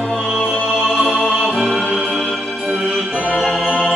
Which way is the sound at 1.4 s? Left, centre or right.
Centre.